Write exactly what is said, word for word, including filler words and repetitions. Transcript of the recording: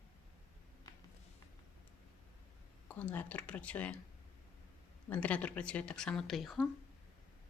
Конвектор працює. Вентилятор працює так само тихо.